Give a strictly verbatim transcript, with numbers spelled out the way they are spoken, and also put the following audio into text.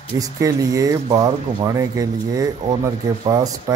इसके लिए बाहर घुमाने के लिए ओनर के पास।